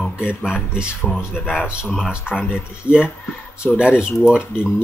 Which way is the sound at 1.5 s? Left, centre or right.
Centre.